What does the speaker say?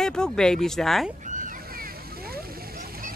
Je hebt ook baby's daar.